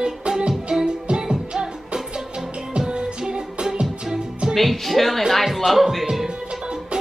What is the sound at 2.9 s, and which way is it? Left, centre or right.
Music, right.